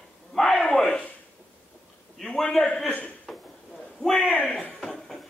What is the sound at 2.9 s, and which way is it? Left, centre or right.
Speech, left.